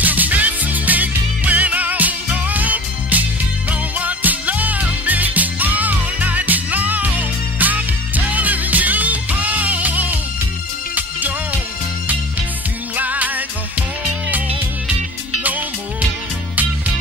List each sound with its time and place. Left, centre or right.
0.0 s music: right
12.9 s music: right